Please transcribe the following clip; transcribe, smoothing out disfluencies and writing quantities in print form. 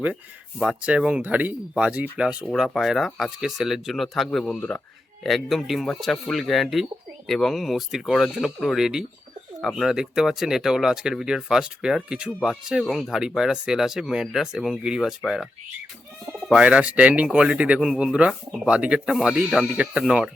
বাচ্চা এবং ধাড়ি বাজি প্লাস ওরা পায়রা আজকে সেলের জন্য থাকবে বন্ধুরা। একদম ডিম বাচ্চা ফুল গ্যারান্টি এবং মস্তির করার জন্য পুরো রেডি। আপনারা দেখতে পাচ্ছেন এটা হলো আজকের ভিডিওর ফার্স্ট পেয়ার। কিছু বাচ্চা এবং ধাড়ি পায়রা সেল আছে, ম্যাড্রাস এবং গিরিবাজ পায়রা। পায়রা স্ট্যান্ডিং কোয়ালিটি দেখুন বন্ধুরা, বাদিকেরটা মাদি, ডান দিকেরটা নর।